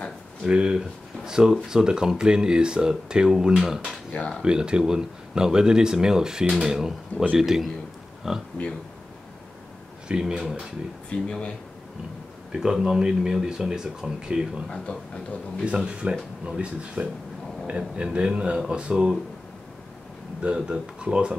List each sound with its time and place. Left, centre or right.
0.5 s speech: centre
10.0 s speech: centre
11.1 s speech: centre
12.5 s speech: centre
14.9 s speech: left
15.6 s speech: right
20.4 s speech: centre